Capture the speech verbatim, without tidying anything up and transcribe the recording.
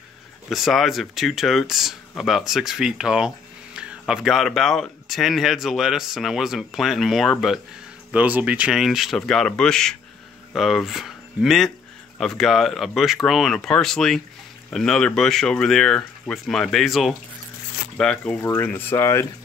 the size of two totes, about six feet tall. I've got about ten heads of lettuce, and I wasn't planting more, but those will be changed. I've got a bush of mint. I've got a bush growing of parsley, another bush over there with my basil back over in the side.